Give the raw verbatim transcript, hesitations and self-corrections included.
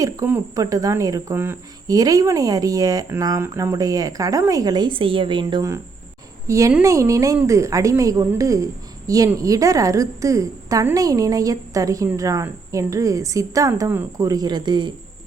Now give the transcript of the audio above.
உட்பட்டுதான் இருக்கும். இறைவனை அறிய நாம் நம்முடைய கடமைகளை செய்ய வேண்டும். என்னை நினைந்து அடிமை கொண்டு என் இடர் அறுத்து தன்னை நினையத் தருகின்றான் என்று சித்தாந்தம் கூறுகிறது.